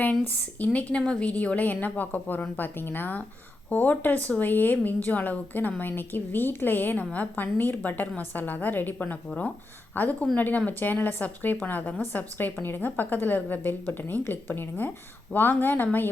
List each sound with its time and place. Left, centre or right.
0.6 s a woman's voice: centre